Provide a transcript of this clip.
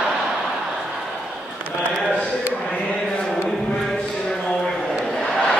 And I had to stick my hand down the windpipe and scare them all the way home.